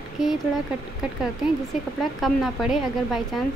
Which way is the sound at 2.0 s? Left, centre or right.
Centre.